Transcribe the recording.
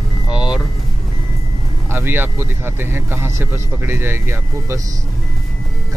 और अभी आपको दिखाते हैं कहाँ से बस पकड़ी जाएगी। आपको बस।